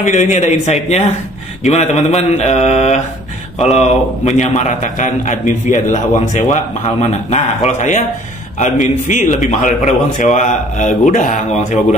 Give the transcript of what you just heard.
Video ini ada insight-nya. Gimana teman-teman, kalau menyamaratakan admin fee adalah uang sewa, mahal mana? Nah, kalau saya admin fee lebih mahal daripada uang sewa gudang. Uang sewa gudang.